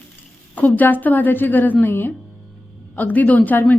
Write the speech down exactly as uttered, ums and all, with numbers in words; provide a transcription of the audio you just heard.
खूप जास्त भाजायची गरज नाही आहे, अगदी दोन चार मिनिट.